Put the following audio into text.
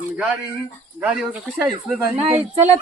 गाडीवर कशी आहे? नाही, चलत.